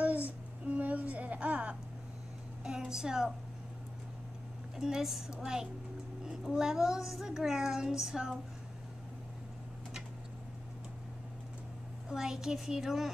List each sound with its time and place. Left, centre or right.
0.0 s a sound: right
2.8 s a woman's voice: centre
4.7 s a child's voice: centre
12.1 s a child's voice: centre